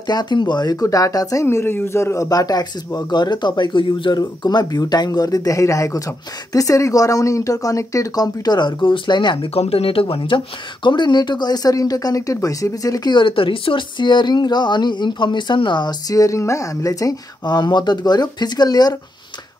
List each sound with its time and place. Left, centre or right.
0.0 s speech: left
4.2 s speech: left
8.5 s speech: left
10.1 s speech: left
13.1 s speech: left